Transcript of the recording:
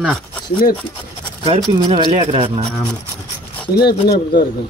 சிலேபி கருப்பு மீனை வெள்ளையாக்குறாருண்ணா. ஆமாம், சிலேபின்னா இப்படி தான் இருக்கும்.